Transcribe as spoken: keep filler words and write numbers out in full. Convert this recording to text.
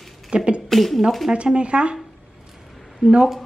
จะเป็นปลีกนกแล้วใช่ไหมคะ นก